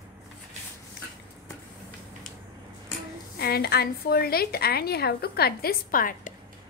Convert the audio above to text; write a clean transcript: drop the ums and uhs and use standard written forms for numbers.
And unfold it, and you have to cut this part.